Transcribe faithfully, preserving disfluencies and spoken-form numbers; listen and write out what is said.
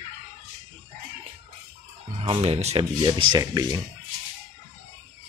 Không thì nó sẽ bị dễ bị sạc điện.